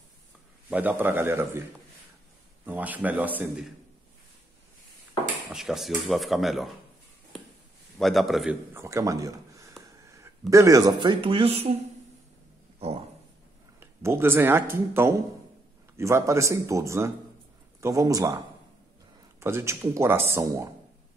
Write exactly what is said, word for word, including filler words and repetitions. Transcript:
Vai dar pra galera ver. Não, acho melhor acender. Acho que aceso vai ficar melhor. Vai dar pra ver de qualquer maneira. Beleza, feito isso, ó, vou desenhar aqui então e vai aparecer em todos, né? Então vamos lá. Fazer tipo um coração, ó.